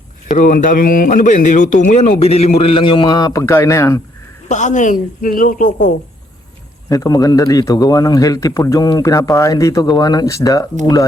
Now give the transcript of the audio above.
Pero ang dami mong, ano ba yan, niluto mo yan o binili mo rin lang yung mga pagkain na yan? Paano yun? Niluto ko. Ito maganda dito, gawa ng healthy food yung pinapakain dito, gawa ng isda, gulay.